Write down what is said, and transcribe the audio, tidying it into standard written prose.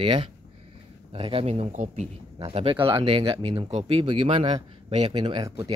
Ya. Mereka minum kopi. Nah, tapi kalau Anda yang nggak minum kopi bagaimana? Banyak minum air putih.